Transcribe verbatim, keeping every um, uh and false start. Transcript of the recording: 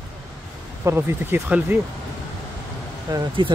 برضو في تكييف خلفي، آه في.